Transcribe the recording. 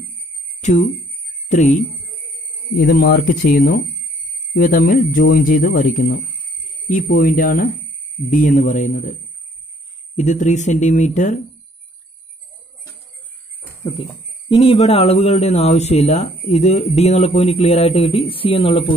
2, 3 ഇത് മാർക്ക് ചെയ്യുന്നു. ഇവ തമ്മിൽ ജോയിൻ ചെയ്ത് വരയ്ക്കുന്നു. ഈ പോയിന്റാണ് ഡി എന്ന് പറയുന്നത്. ഇത് 3 സെന്റിമീറ്റർ. ഓക്കെ, ഇനി ഇവിടെ അളവുകളുടെ ഒന്നും ആവശ്യമില്ല. ഇത് ഡി എന്നുള്ള പോയിന്റ് ക്ലിയർ ആയിട്ട് കിട്ടി. സി എന്നുള്ള